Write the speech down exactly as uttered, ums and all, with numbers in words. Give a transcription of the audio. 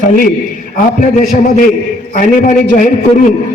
साली आपल्या देशामध्ये आणीबाणी जाहीर करून.